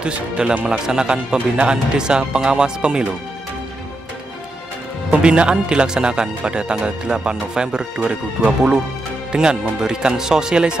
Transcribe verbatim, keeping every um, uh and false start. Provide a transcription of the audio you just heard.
Kudus dalam melaksanakan pembinaan desa pengawas pemilu. Pembinaan dilaksanakan pada tanggal delapan November dua ribu dua puluh dengan memberikan sosialisasi.